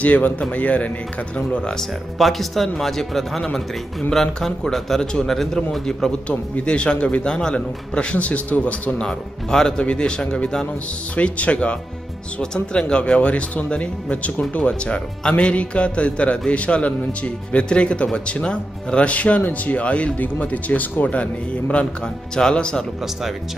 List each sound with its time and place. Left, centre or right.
0.0 s speech: left
1.8 s a man's voice: centre
6.2 s speech: left
9.0 s speech: centre